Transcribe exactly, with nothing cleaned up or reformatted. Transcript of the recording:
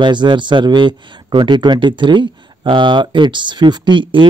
Advisor survey twenty twenty-three. Uh, it's fifty-eight.